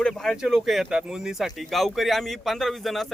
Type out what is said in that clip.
एवढे बाहेरचे लोक येतात मोजणीसाठी, गावकरी आम्ही 15-20 जण.